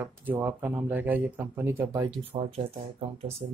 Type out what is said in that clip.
जो आपका नाम रहेगा ये कंपनी का बाय डिफ़ॉल्ट रहता है काउंटर सेल।